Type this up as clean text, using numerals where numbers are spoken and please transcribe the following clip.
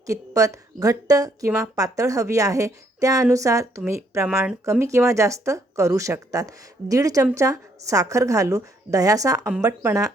कितपत घट्ट किंवा पातळ हवी आहे त्यानुसार तुम्ही प्रमाण कमी किंवा जास्त करू शकतात. 1.5 चमचा साखर घालू दह्याचा आंबटपणा.